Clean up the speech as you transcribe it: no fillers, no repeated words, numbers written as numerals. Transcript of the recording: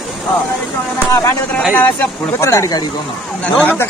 ପୁଣି ପକାଡ଼ି ଗାଡ଼ି।